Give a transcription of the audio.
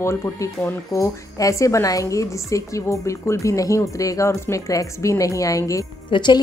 Wall putty कोन को ऐसे बनाएंगे जिससे कि वो बिल्कुल भी नहीं उतरेगा और उसमें क्रैक्स भी नहीं आएंगे। तो चलिए।